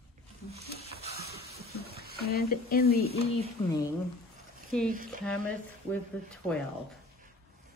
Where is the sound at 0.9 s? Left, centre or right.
Centre.